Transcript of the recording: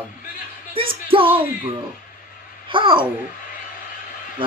This guy, bro. How?